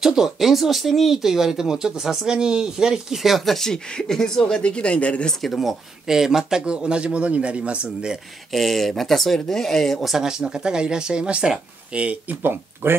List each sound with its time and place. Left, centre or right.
0.0 s speech: centre
3.2 s speech: centre; by 5.3 s left
5.3 s speech: centre
5.6 s speech: centre
6.6 s speech: right
8.5 s speech: centre
10.0 s speech: centre; by 12.2 s right
12.4 s speech: right